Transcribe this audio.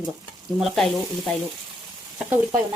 ఇదిగో ఈ ములక్కాయలు, ఉల్లిపాయలు చక్కగా ఉడికిపోయి ఉన్నాయి.